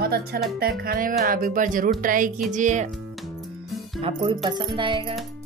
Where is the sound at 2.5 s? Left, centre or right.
Right.